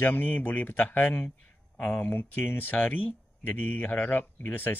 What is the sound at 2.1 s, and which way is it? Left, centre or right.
Speech, left.